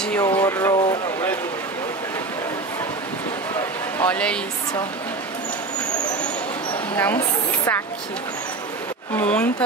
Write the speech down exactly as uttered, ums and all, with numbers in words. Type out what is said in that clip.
De ouro. Olha isso. Dá um saque. Muita.